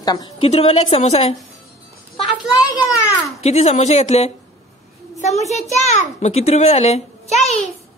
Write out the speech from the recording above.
किती रुपयाला एक समोसा आहे? 5ला एक ना. किती समोसे घेतले? समोसे 4. मग किती रुपये झाले? 40.